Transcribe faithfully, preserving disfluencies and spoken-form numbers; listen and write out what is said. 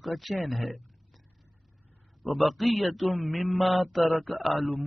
का चैन है। वबक़ियतुम मिम्मा तरक आलु।